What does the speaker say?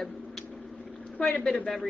Quite a bit of everything.